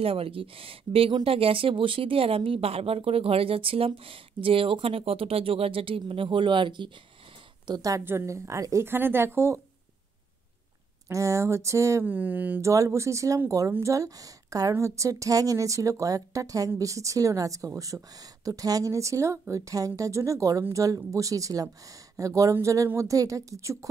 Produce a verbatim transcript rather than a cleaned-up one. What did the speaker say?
আর কি। বেগুনটা গ্যাসে বসিয়ে দিয়ে আর আমি বারবার করে ঘরে যাচ্ছিলাম যে ওখানে কতটা জোগাড়জাটি মানে হলো আর কি, তো তার জন্যে। আর এখানে দেখো হচ্ছে জল বসিয়েছিলাম, গরম জল, কারণ হচ্ছে ঠ্যাং এনেছিল কয়েকটা, ঠ্যাং বেশি ছিল না আজকে অবশ্য, তো ঠ্যাং এনেছিল, ওই ঠ্যাংটার জন্য গরম জল বসিয়েছিলাম। গরম জলের মধ্যে এটা কিছুক্ষণ।